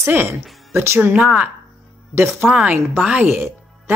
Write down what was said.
Sin, but you're not defined by it.